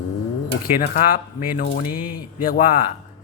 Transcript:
โอเคนะครับ เมนูนี้เรียกว่า